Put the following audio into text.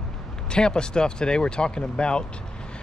Tampa stuff today. We're talking about